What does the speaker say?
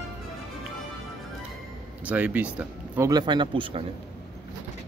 Zajebiste. W ogóle fajna puszka, nie?